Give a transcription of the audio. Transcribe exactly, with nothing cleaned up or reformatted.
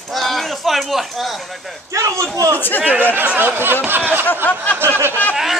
We're gonna find one. Get him with one. The ref's helping him.